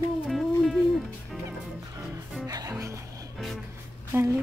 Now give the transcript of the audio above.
Alone here. Hello.